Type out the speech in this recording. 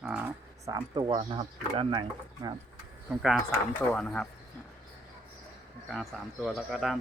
สามตัวนะครับอยู่ด้านในนะครับ ตรงกลางสามตัวนะครับ ตรงกลางสามตัวแล้วก็ด้าน